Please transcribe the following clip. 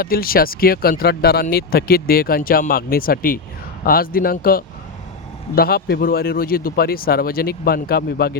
शासकीय कंत्राटदारांनी थकीत देयकांच्या मागणीसाठी आज दिनांक 10 फेब्रुवारी रोजी दुपारी सार्वजनिक बांधकाम विभाग.